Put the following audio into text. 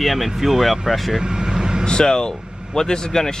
And fuel rail pressure. So what this is going to